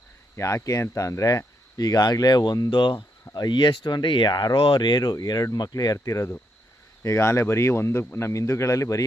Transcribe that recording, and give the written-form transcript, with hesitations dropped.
ಯಾಕೆ ಅಂತ ಅಂದರೆ ಈಗಾಗಲೇ ಒಂದು ಹೈಯೆಸ್ಟು ಅಂದರೆ ಯಾರೋ ರೇರು ಎರಡು ಮಕ್ಕಳು ಎರ್ತಿರೋದು. ಈಗಾಗಲೇ ಬರೀ ಒಂದು ನಮ್ಮ ಹಿಂದೂಗಳಲ್ಲಿ ಬರೀ.